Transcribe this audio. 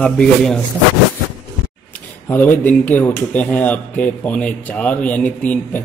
आप भी करिए नाश्ता। हाँ तो भाई दिन के हो चुके हैं आपके 3:45, यानी 3।